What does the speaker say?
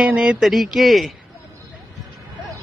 नए तरीके।